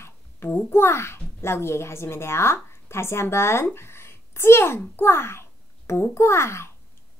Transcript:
不怪 라고 얘기하시면 돼요. 다시 한번 见怪不怪。